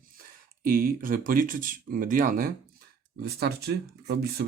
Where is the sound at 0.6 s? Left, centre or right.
Right.